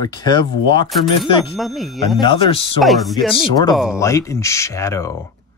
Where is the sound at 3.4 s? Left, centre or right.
Centre.